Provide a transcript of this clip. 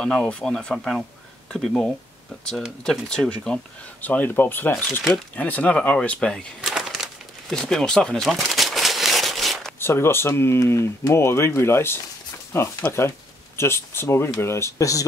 I know of on that front panel. Could be more, but definitely two which are gone. So I need the bulbs for that, so it's good. And it's another RS bag. There's a bit more stuff in this one. So we've got some more reed relays. Oh, okay. Just some more reed relays. This has